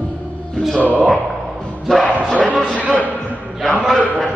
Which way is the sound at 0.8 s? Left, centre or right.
Right.